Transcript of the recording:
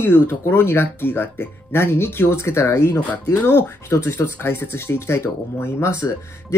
いうところにラッキーがあって、何に気をつけたらいいのかっていうのを一つ一つ解説していきたいと思います。で、